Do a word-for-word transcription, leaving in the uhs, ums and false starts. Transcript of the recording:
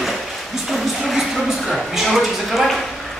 Быстро, быстро, быстро, быстро. Миша, ротик закрывай.